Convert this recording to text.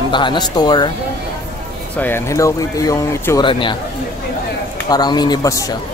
Puntahan na store. So ayan, Hello Kitty yung itsura niya. Parang minibus siya.